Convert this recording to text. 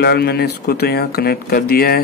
फिलहाल मैंने इसको तो यहाँ कनेक्ट कर दिया है।